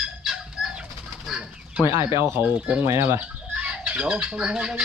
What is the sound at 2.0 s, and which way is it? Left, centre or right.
Speech, right.